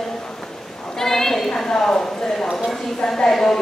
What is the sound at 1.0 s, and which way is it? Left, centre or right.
A woman's voice, centre.